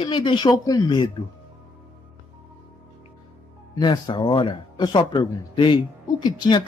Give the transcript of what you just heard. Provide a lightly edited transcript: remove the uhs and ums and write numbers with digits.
E me deixou com medo. Nessa hora, eu só perguntei o que tinha.